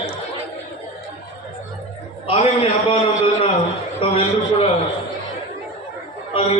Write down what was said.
ಆಲೆಮನೆ ಹಬ್ಬ ಅನ್ನುವಂಥದ್ದನ್ನ ತಾವೆಲ್ಲರೂ ಕೂಡ.